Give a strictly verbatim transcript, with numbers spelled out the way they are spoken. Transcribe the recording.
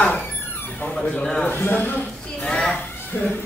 Jepang apa Cina? Cina.